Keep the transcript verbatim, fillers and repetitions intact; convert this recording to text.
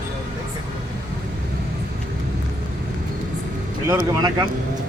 அவர்களை கேட்டுக்கொள்கிறேன். எல்லோருக்கும் வணக்கம்.